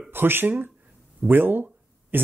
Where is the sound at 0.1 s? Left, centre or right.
Right.